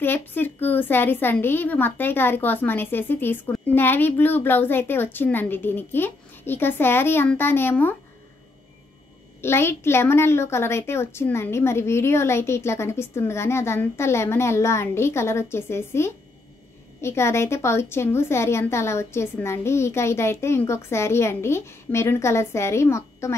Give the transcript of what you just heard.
Crepe silk saris అండి. ఇవి మా అత్తయ్య గారి కోసం అనేసి తీసుకున్నాను. Navy blue blouse అయితే వచ్చిందండి దీనికి. ఇక sari అంతానేమో light lemon yellow colour అయితే వచ్చిందండి. మరి వీడియోలో అయితే ఇట్లా కనిపిస్తుంది కానీ అదంతా లెమన్ ఎల్లో అండి కలర్ వచ్చేసేసి. ఇక అదైతే పౌచెంగు శారీ అంతా అలా వచ్చేసిందండి. ఇక ఇదైతే ఇంకొక శారీ అండి, మెరూన్ కలర్ శారీ. మొత్తం.